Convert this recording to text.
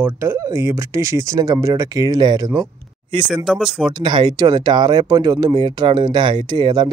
Fort ഈ British east Indian കമ്പനിയുടെ കീഴിലായിരുന്നു. ഈ സെൻറ്റ് തോമസ് ഫോർട്ടിന്റെ ഹൈറ്റ് വന്നിട്ട് 6.1 മീറ്ററാണ് ഇതിന്റെ ഹൈറ്റ്. ഏതാണ്ട്.